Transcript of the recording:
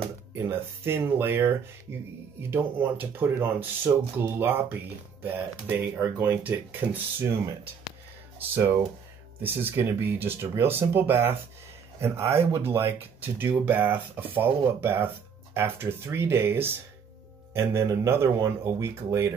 In a thin layer. You don't want to put it on so gloppy that they are going to consume it. So this is going to be just a real simple bath, and I would like to do a bath, a follow-up bath after 3 days, and then another one a week later.